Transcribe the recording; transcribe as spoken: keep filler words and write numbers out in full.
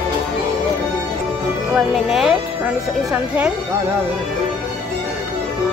One minute, I want to show you something.